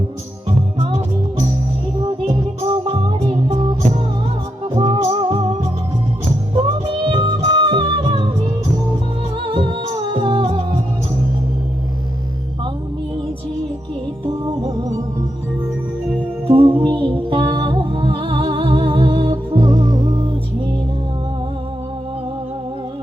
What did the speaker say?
আমি চিরদিন তোমারই তো থাকবো। তুমি আমার, আমি তোমার, আমি যে কে তোমার, তুমি তা বুঝে না।